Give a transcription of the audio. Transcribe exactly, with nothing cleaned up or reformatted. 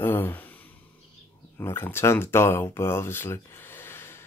Oh, and I can turn the dial, but obviously.